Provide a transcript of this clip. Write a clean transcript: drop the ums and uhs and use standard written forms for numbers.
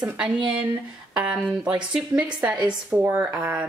Some onion like soup mix that is for